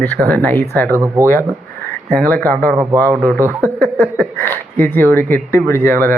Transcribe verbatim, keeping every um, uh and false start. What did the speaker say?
നൈസായിട്ടൊന്ന് പോയാന്ന് ഞങ്ങളെ കണ്ടോടനെ പാവുണ്ട് കേട്ടോ. ചേച്ചി ഓടി കെട്ടിപ്പിടിച്ച് ഞങ്ങളെ.